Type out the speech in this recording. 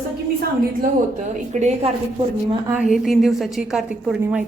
जसं की मी सांगितलं होतं, इकडे कार्तिक पौर्णिमा आहे, 3 दिवसाची कार्तिक पौर्णिमा.